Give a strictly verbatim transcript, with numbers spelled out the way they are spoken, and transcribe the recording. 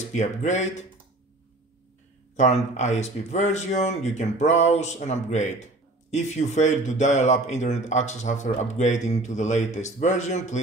S P upgrade, current I S P version, you can browse and upgrade. If you fail to dial up internet access after upgrading to the latest version, please